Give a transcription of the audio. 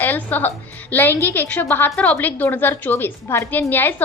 सह लैंगिक 172/2024 भारतीय न्याय.